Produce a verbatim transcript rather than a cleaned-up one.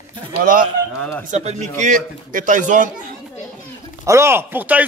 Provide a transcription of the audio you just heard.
Voilà. Il s'appelle Mickey et Tyson. Alors, pour Tyson.